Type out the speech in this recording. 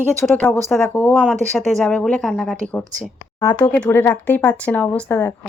এদিকে ছোটো অবস্থা দেখো, ও আমাদের সাথে যাবে বলে কান্নাকাটি করছে। মা তো ওকে ধরে রাখতেই পারছে না, অবস্থা দেখো।